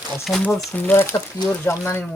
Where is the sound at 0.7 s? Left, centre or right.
Left.